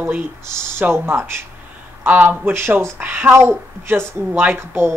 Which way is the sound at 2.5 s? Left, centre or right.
Right.